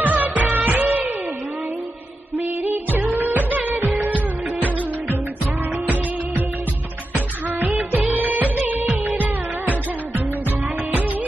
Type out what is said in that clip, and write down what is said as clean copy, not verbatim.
जाए, हाय मेरी चूनर उड़ उड़ जाए, हाय दिल मेरा घबराए।